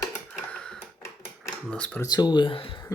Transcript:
У нас спрацьовує.